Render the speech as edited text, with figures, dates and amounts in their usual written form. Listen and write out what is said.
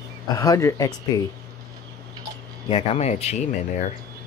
100 XP. Yeah, I got my achievement there.